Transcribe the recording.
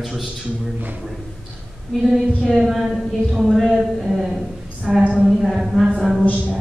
Cancerous tumor in my brain. می‌دونید که من یک تومور سرطانی در مغزم رشد.